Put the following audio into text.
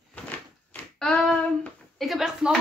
Ik heb echt van alles.